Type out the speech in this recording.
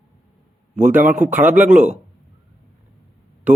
বলতে আমার খুব খারাপ লাগলো। তো।